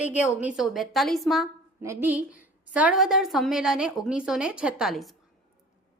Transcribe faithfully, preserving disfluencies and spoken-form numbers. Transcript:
લીગે ઓગણીસો બેતાલીસમાં અને ડી સળવદર સંમેલને ઓગણીસો ને છેતાલીસમાં.